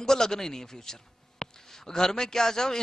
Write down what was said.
हमको लगना ही नहीं है फ्यूचर में। घर में क्या जाओ।